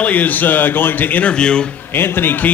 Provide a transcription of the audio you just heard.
Is going to interview Anthony King.